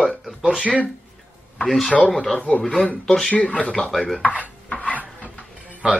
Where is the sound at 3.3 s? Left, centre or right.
Left.